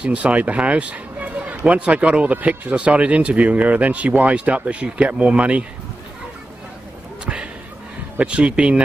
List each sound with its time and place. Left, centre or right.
0.0 s speech: right
8.2 s speech: centre